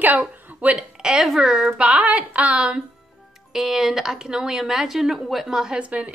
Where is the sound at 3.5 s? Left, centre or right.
Centre.